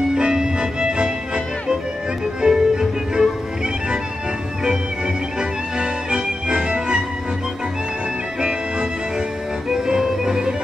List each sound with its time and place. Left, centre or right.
0.1 s music: centre
4.6 s music: right
8.4 s music: right